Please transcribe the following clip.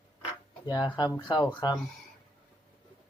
ยาคำเข้าคำ